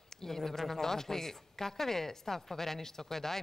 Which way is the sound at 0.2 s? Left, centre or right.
Centre.